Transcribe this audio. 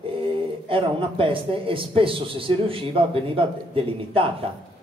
Era una peste e spesso, se si riusciva, veniva delimitata.